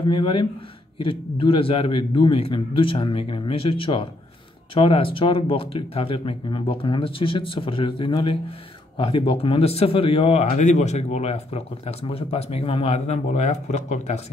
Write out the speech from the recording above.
می‌بریم، این دو را ضرب دو می‌کنیم، دو چند می‌کنیم، می‌شه 4. 4 از 4 باقی تفریق می‌کنیم، باقی مانده چی شد؟ صفر شد. اینالی وقتی باقی مانده صفر یا عددی باشه که بالای 7 پوره قابل تقسیم باشه، پس می‌گیم همون عدد هم بالای 7 پوره قابل تقسیم.